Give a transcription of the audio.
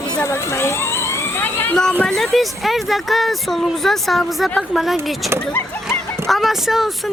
Bakmayı. Normalde biz her dakika solumuza sağımıza bakmadan geçiyorduk. Ama sağ olsun.